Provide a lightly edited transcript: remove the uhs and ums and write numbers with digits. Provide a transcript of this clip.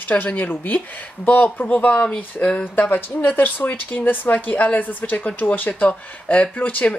Szczerze nie lubi, bo próbowałam jej dawać inne też słoiczki, inne smaki, ale zazwyczaj kończyło się to pluciem.